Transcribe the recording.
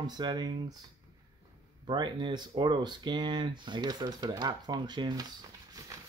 Settings, brightness, auto scan. I guess that's for the app functions.